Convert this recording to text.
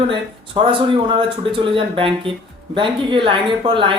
সরাসরি ওনারা ছুটে চলে যান ব্যাংকে। ব্যাংকে গিয়ে লাইনের পর লাইন।